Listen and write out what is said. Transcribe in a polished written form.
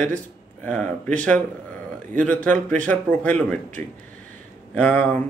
That is pressure, urethral pressure profilometry.